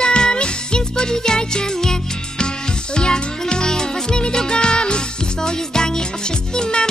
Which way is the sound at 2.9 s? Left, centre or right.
Left.